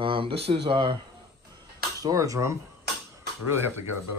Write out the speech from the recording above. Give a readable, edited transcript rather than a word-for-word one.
This is our storage room. I really have to get a better